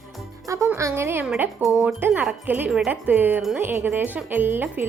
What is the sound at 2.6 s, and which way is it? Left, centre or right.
Speech, centre.